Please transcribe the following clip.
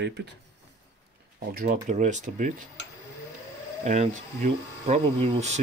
It. I'll drop the rest a bit, and you probably will see.